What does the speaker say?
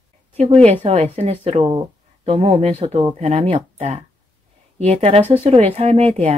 TV에서 SNS로 넘어오면서도 변함이 없다. 이에 따라 스스로의 삶에 대한